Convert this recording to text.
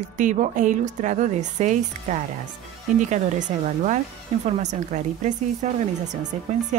E ilustrado de 6 caras. Indicadores a evaluar, información clara y precisa, organización secuencial.